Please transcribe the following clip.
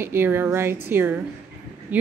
Area right here.